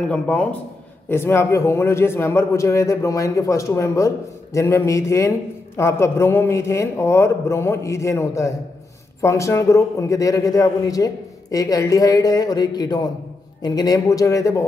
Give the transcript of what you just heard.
Compounds, इसमें आपके होमोलोजियस member पूछे गए थे ब्रोमाइन के first to member, जिनमें मीथेन, आपका ब्रोमोमीथेन और ब्रोमोईथेन होता है। फंक्शनल ग्रुप उनके दे रखे थे आपको नीचे, एक एल्डिहाइड है और एक कीटोन, इनके नेम पूछे गए थे।